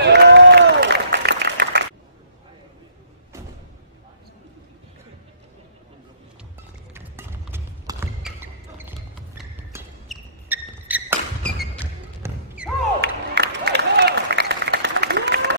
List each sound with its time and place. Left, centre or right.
0.0 s applause: right
6.9 s music: centre
9.4 s a sound: centre
12.2 s music: centre
13.0 s applause: right